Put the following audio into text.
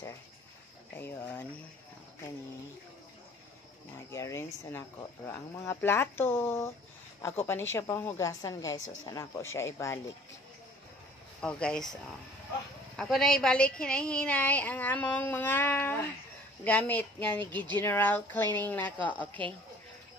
Ayun. Kani. Nag-arrange na nako. Pero ang mga plato, ako pa ni siya panghugasan, guys. So, sana ako siya ibalik. Oh guys, oh. Ako na ibalik hinay-hinay ang among mga gamit nga ni general cleaning nako, okay?